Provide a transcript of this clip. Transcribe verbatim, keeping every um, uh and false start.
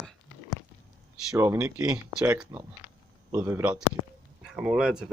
Siłowniki ciekną z wywrotki. Hamulec.